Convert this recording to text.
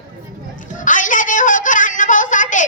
Ahilyadevi Holkar, Annabhau Sathe.